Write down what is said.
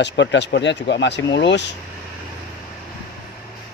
Dashboardnya juga masih mulus.